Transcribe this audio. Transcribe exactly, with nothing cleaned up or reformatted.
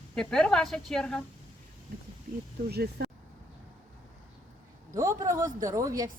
Тепер ваша черга. А теперь то же самое. Доброго здоров'я.